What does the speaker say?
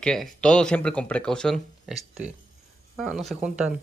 Que todo siempre con precaución. No se juntan.